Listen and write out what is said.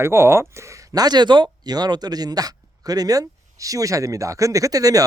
말고 낮에도 영하로 떨어진다. 그러면 씌우셔야 됩니다. 그런데 그때 되면.